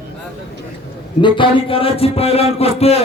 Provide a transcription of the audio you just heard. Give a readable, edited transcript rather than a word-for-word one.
निकाली करायची पैलवान कुस्ती.